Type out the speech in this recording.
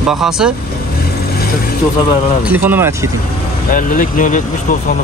Bahosi? 43 bo'lsa beriladi. Telefon nomerini aytib keting. 50 070 90.